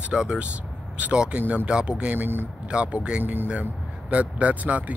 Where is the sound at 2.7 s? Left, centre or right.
Centre.